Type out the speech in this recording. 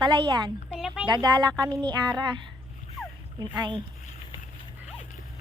Palayan. Gagala kami ni Ara. Yun ay.